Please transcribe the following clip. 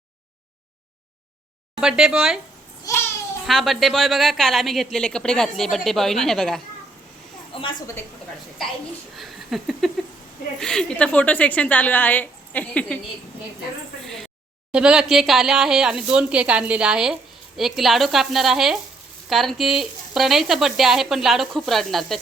Birthday boy, हा birthday boy बघा. काल आम्ही घेतलेले कपडे घातले बड्डे बॉयनी. हे बघा. माझ्यासोबत एक फोटो काढू. इथं फोटो सेक्शन चालू आहे. हे बघा, केक आले आहे आणि दोन केक आणलेले आहे. एक लाडू कापणार आहे, कारण की प्रणयचा बड्डे आहे, पण लाडू खूप रडणार.